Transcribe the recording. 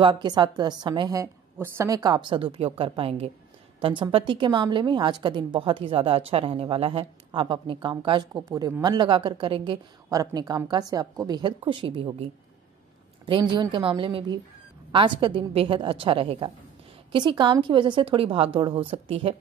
आपके साथ समय है उस समय का आप सदुपयोग कर पाएंगे। धन संपत्ति के मामले में आज का दिन बहुत ही ज़्यादा अच्छा रहने वाला है। आप अपने कामकाज को पूरे मन लगाकर करेंगे और अपने कामकाज से आपको बेहद खुशी भी होगी। प्रेम जीवन के मामले में भी आज का दिन बेहद अच्छा रहेगा। किसी काम की वजह से थोड़ी भागदौड़ हो सकती है।